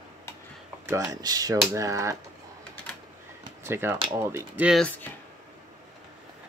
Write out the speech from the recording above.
Go ahead and show that. Take out all the disc.